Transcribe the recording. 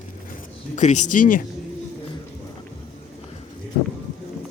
Крістіні.